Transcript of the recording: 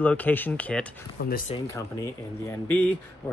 Location kit from the same company, MVNB, or